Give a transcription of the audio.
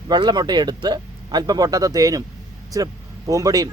വെള്ളമുട്ടയെടുത്ത് അല്പം പൊട്ടാത്ത തേനും ഇച്ചിരി പൂമ്പൊടിയും.